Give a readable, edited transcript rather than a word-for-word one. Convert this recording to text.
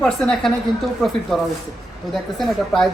Percent এখানে কিন্তু profit ধরা হয়েছে। তো দেখতেছেন এটা প্রায়।